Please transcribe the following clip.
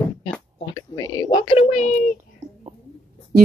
Yeah, walking away, walking away. You.